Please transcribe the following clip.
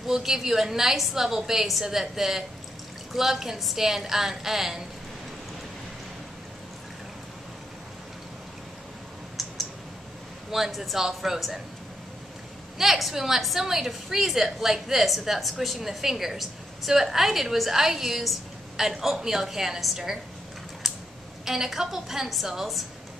Will give you a nice level base so that the glove can stand on end. Once it's all frozen. Next, we want some way to freeze it like this without squishing the fingers. So what I did was I used an oatmeal canister and a couple pencils.